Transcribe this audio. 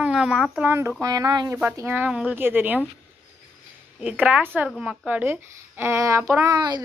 நாங்கள் மாற்றலான் இருக்கோம். ஏன்னா இங்கே பார்த்தீங்கன்னா உங்களுக்கே தெரியும், இது கிராஸாக இருக்கும் மக்காடு. அப்புறம் இது.